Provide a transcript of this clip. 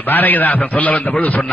பாரதிதாசன் சொல்ல வந்த பொழுது சொன்னார்.